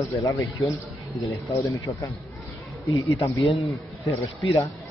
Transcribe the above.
De la región y del estado de Michoacán. Y también se respira.